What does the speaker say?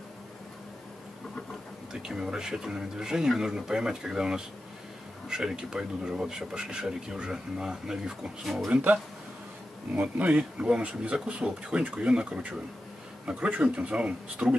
Такими вращательными движениями нужно поймать, когда у нас шарики пойдут уже. Вот все, пошли шарики уже на навивку самого винта. Вот. Ну и главное, чтобы не закусывал, потихонечку ее накручиваем. Накручиваем тем самым с трубочкой.